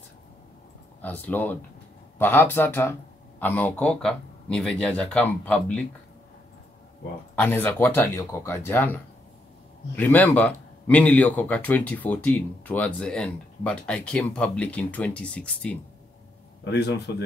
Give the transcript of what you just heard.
As Lord. Perhaps hata ameokoka ni venye haja come public. Anaweza kuwa hata aliokoka jana. Remember, mi niliokoka 2014 towards the end, but I came public in 2016. Reason for the